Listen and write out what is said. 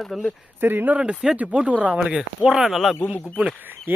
வந்து சரி இன்னும் ரெண்டு சேர்த்து போட்டு விட்றான் அவளுக்கு, போடுறான் நல்லா கும்பு குப்புன்னு.